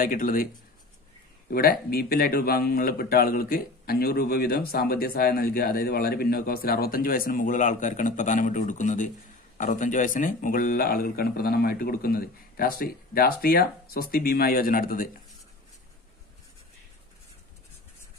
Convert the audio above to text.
ആക്കിയിട്ടുള്ളത്. ഇവിടെ BPL ആയിട്ട് വിഭാഗങ്ങളിൽപ്പെട്ട ആളുകൾക്ക് 500 രൂപ വീതം സാമ്പത്തിക സഹായം നൽകുക. അതായത് വളരെ പിന്നോക്കാവസ്ഥയിൽ 65 വയസ്സിന് മുകളിലുള്ള ആൾക്കാർക്കാണ് പ്രധാനമായിട്ട് കൊടുക്കുന്നത്. 65 വയസ്സിന് മുകളിലുള്ള ആളുകൾക്കാണ് പ്രധാനമായിട്ട് കൊടുക്കുന്നത്. രാഷ്ട്രീയ സ്വസ്തി ബീമാ യോജന അടുത്തത്.